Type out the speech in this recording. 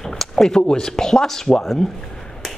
If it was +1,